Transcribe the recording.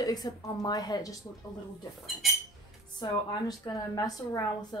Except on my head, it just looked a little different. So I'm just gonna mess around with it.